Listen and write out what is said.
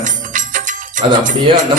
அது அப்படியே.